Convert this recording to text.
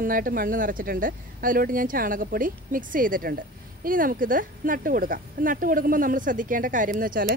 നന്നായിട്ട് മണ്ണ് നിറച്ചിട്ടുണ്ട്. അതിലോട്ട് ഞാൻ ചാണകപ്പൊടി മിക്സ് ചെയ്തിട്ടുണ്ട്. ഇനി നമുക്കിത് നട്ട് കൊടുക്കാം. നട്ട് കൊടുക്കുമ്പോൾ നമ്മൾ ശ്രദ്ധിക്കേണ്ട കാര്യം എന്ന് വെച്ചാൽ